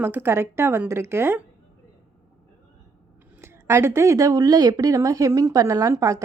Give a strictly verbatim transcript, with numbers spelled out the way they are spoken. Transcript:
நமக்கு கரெக்டாக வந்திருக்கு. அடுத்து இதை உள்ளே எப்படி நம்ம ஹெம்மிங் பண்ணலான்னு பார்க்கலாம்.